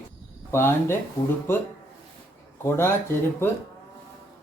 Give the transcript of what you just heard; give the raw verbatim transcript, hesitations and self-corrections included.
Pant, ഉടുപ്പ്, കൊട, ചെരുപ്പ്.